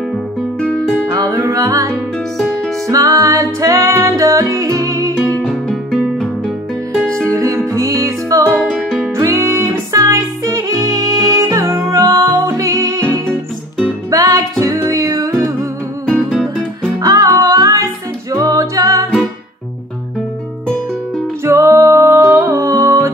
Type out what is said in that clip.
Other eyes smile tenderly. Still in peaceful dreams I see the road leads back to you. Oh, I said Georgia, Georgia.